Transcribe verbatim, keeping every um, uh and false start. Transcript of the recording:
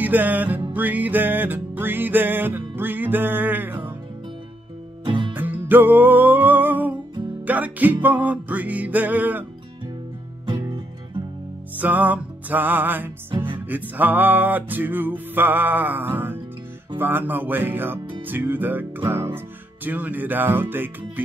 And breathing and breathing and breathing. And oh, gotta keep on breathing. Sometimes it's hard to find, find my way up into the clouds. Tune it out, they can be.